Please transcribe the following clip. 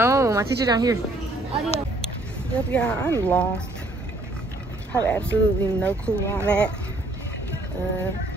Oh, my teacher down here. Yep, y'all, I'm lost. I have absolutely no clue where I'm at.